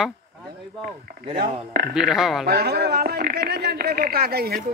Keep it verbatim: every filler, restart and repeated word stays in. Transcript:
बिरहा वाला। बिरहा वाला। वाला इनके ना जानते को का गई है।